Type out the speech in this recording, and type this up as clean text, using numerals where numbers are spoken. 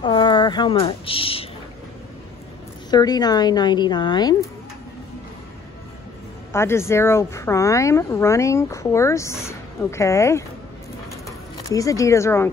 Are how much? $39.99. Adizero Prime running course. Okay. These Adidas are on